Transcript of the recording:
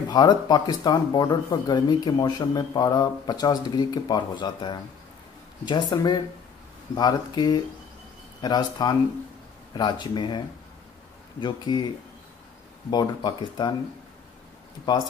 Bharat Pakistan border पर गर्मी के मौसम में पारा 50 डिग्री के पार हो जाता है। जैसलमेर भारत के राजस्थान राज्य में है, जो कि बॉर्डर पाकिस्तान के पास।